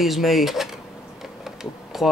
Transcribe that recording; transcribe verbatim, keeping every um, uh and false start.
Is made.